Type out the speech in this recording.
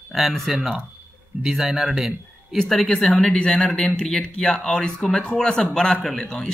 N से 9, designer Dane. इस तरीके से हमने designer Dane create किया और इसको मैं थोड़ा सा बड़ा कर लेता हूँ।